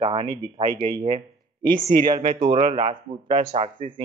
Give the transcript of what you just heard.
कहानी दिखाई गई है। इस सीरियल में तोरल राजपुत्रा, साक्षी सिंह।